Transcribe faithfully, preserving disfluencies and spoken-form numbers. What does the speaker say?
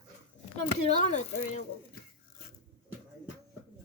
좀 들어가면 어쩌려고.